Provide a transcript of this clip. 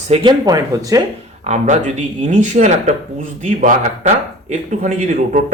second point হচ্ছে আমরা যদি ইনিশিয়াল একটা পুশ দিই বা একটা একটুখানি যদি রোটরটা